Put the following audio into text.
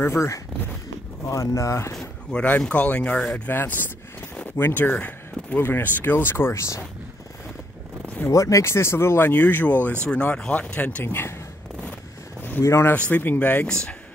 River on what I'm calling our advanced winter wilderness skills course. And what makes this a little unusual is we're not hot tenting. We don't have sleeping bags.